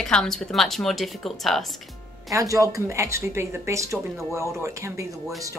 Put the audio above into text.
Comes with a much more difficult task. Our job can actually be the best job in the world, or it can be the worst job.